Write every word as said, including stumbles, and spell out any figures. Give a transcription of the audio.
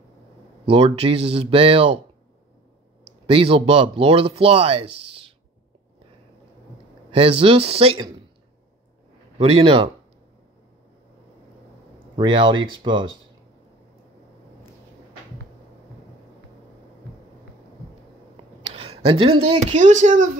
Lord Jesus is Baal. Beelzebub, Lord of the Flies. Jesus, Satan. What do you know? Reality exposed. And didn't they accuse him of